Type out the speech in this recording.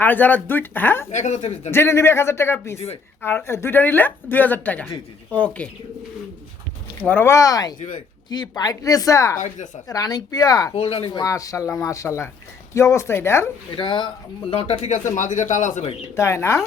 আর যারা দুই, হ্যাঁ, 1000 টাকা পিস দেন। জেনে নিবে 1000 টাকা পিস। জি ভাই। আর দুইটা নিলে 2000 টাকা। জি। ওকে বড় ভাই। জি ভাই। কি pint racer? Pied racer. Running pair? Full running ভাই। মাশাল্লাহ মাশাল্লাহ। কি অবস্থা এটার? এটা নটটা ঠিক আছে, মাদিটা টালা আছে ভাই। তাই না?